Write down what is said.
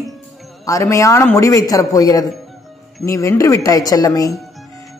அருமையான முடிவை தரப்போகிறது. நீ வென்று விட்டாய் செல்லமே.